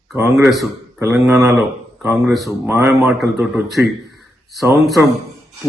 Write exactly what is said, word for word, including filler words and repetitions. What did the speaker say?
కాంగ్రెస్ తెలంగాణలో కాంగ్రెస్ మాయ మాటలతో వచ్చి సంవత్సరం.